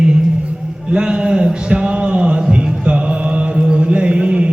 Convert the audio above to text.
లక్షాధికారులై.